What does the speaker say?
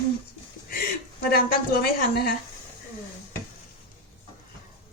มาดามตั้งตัวไม่ทันนะคะ